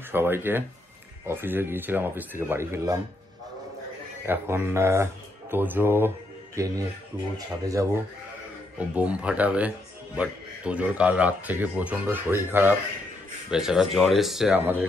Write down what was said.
সবাইকে। অফিসে গিয়েছিলাম, অফিস থেকে বাড়ি ফিরলাম। এখন তোজোকে নিয়ে একটু ছাদে যাব, ও বোম ফাটাবে। বাট তোজোর কাল রাত থেকে প্রচণ্ড শরীর খারাপ, বেচারা জ্বর এসছে। আমাদের।